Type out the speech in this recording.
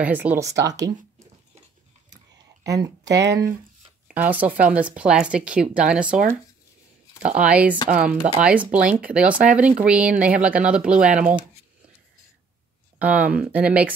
His little stocking. And then I also found this plastic cute dinosaur. The eyes blink. They also have it in green. They have like another blue animal. And it makes